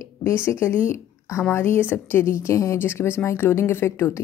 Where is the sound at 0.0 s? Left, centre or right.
Left.